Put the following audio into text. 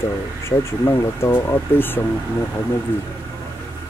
Saib tsis meej los tau ob peb xyoos mus hauv movie.